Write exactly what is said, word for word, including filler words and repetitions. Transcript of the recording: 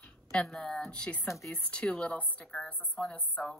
And then she sent these two little stickers. This one is so